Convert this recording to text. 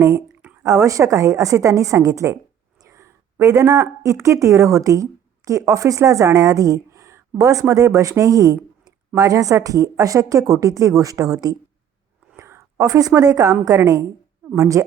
आवश्यक आहे असे त्यांनी सांगितले. वेदना इतकी तीव्र होती की ऑफिसला जाण्याआधी बसमध्ये बसणेही माझ्यासाठी अशक्य कोटीतली गोष्ट होती. ऑफिसमध्ये काम करणे म्हणजे.